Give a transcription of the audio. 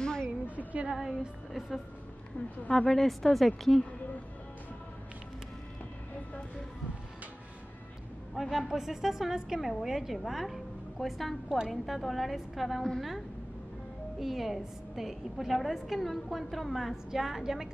No hay, ni siquiera hay estas. A ver, estas de aquí. Oigan, pues estas son las que me voy a llevar. Cuestan $40 cada una. Y pues la verdad es que no encuentro más. Ya me